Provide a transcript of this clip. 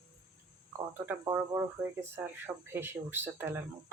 কতটা বড় বড় হয়ে গেছে আর সব ভেসে উঠছে তেলের মধ্যে।